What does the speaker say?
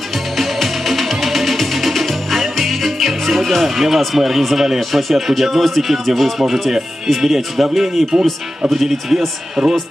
Сегодня для вас мы организовали площадку диагностики, где вы сможете измерять давление, пульс, определить вес, рост.